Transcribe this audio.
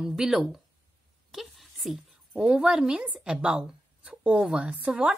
Below. Okay, see, over means above. So over. So what